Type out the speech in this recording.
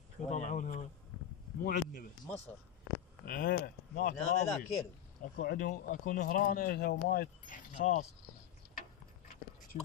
يطلعونها مو عندنا بس. مصر. إيه هناك. لا لا كيلو. اكو عندهم، اكو نهران لها وماي خاص.